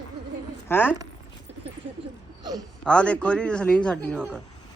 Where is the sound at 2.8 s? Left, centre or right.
Centre.